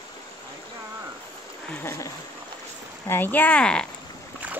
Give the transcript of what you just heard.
아기야.